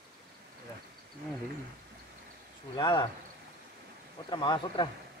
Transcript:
Mira. Chulada. Otra más, otra.